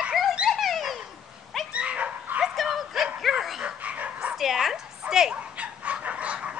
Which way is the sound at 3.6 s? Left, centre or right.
Right.